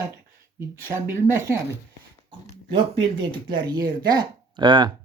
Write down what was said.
Sen bilmezsin abi. Gökbel dedikleri yerde. He.